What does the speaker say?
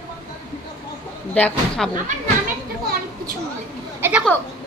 দেখো খাবো। আমার নামের থেকে অনেক কিছু মিলে। এই দেখো।